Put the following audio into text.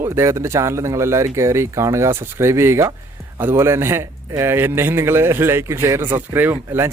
ഇദ്ദേഹത്തിന്റെ ചാനൽ നിങ്ങളെല്ലാവരും കയറി കാണുക, സബ്സ്ക്രൈബ് ചെയ്യുക. അതുപോലെ തന്നെ എന്നെയും നിങ്ങൾ ലൈക്കും ഷെയറും സബ്സ്ക്രൈബും എല്ലാം.